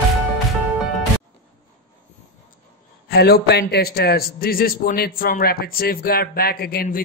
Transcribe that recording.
Hello pen testers, this is Punit from Rapid Safeguard back again with